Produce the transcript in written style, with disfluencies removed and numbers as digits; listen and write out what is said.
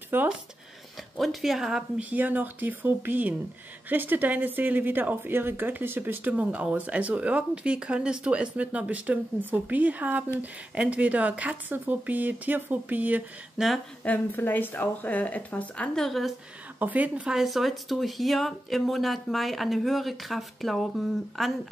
Wirst. Und wir haben hier noch die Phobien. Richte deine Seele wieder auf ihre göttliche Bestimmung aus. Also irgendwie könntest du es mit einer bestimmten Phobie haben. Entweder Katzenphobie, Tierphobie, ne, vielleicht auch etwas anderes. Auf jeden Fall sollst du hier im Monat Mai an eine höhere Kraft glauben, an